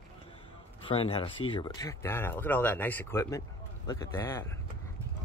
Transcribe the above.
Friend had a seizure, but check that out. Look at all that nice equipment. Look at that.